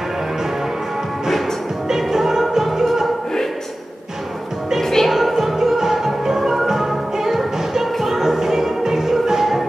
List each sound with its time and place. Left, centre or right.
1.9 s music: centre
4.8 s music: centre
5.3 s music: centre